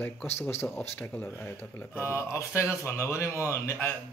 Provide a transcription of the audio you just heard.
Like कस्तो कस्तो अब्सट्याकलहरू आयो तपाईँलाई? अब्सट्याकल्स भन्दा पनि म।